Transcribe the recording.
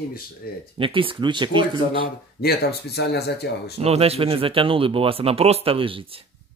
Снимешь эти. Якийсь ключ, який ключ? Кольца надо. Нет, там специально затягиваешь. Ну, значить, ви не затягнули, бо у вас вона просто лежить.